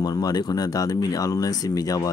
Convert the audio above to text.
မောင်နှမတွေ ခုနသားသမီးတွေ အားလုံးလည်း အဆင်ပြေကြပါ။